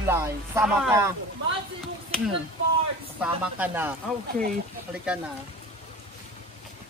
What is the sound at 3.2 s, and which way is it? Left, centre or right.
Speech, centre.